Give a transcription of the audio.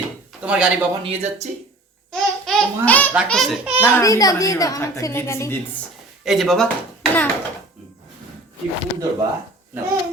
তোমার গাড়ি বাবা নিয়ে যাচ্ছি। ও মা, রাগ করছে। না না, নিবো না, দিয়ে দাও, দিয়ে দাও, আমার নিবো না, থাক, থাক, দিয়ে দিচ্ছি, ছেলে গাড়ি। দিয়ে দিচ্ছি। এই যে বাবা। না। কি ফুল ধরবা না।